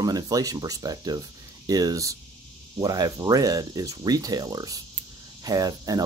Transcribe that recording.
From an inflation perspective, is what I have read is retailers have an